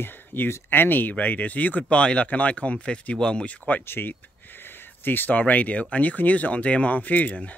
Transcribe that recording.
Use any radio. So you could buy like an Icom 51, which is quite cheap, D-Star radio, and you can use it on DMR Fusion.